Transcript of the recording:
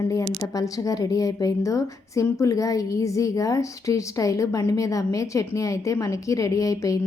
ఎంత పల్చగా రెడీ అయిపోయిందో. సింపుల్గా ఈజీగా స్ట్రీట్ స్టైల్ బండి మీద అమ్మే చట్నీ అయితే మనకి రెడీ అయిపోయింది.